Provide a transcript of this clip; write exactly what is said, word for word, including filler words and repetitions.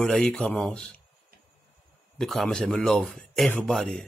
Murder Eek-A-Mouse. Because I say I love everybody.